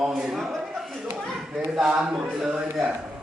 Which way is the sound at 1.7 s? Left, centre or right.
Centre.